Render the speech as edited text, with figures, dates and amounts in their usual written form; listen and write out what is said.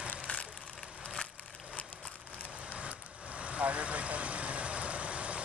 All right, everybody come in here.